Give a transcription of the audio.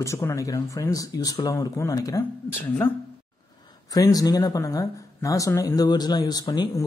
பிடிச்சிருக்கும்னு நினைக்கிறேன் ஃப்ரெண்ட்ஸ், யூஸ்ஃபுல்லாகவும் இருக்கும்னு நினைக்கிறேன். சரிங்களா ஃப்ரெண்ட்ஸ், நீங்கள் என்ன பண்ணுங்கள், நான் சொன்ன இந்த வேர்ட்ஸ்லாம் யூஸ் பண்ணி உங்கள்